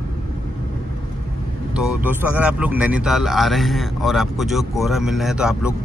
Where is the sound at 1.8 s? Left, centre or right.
Centre.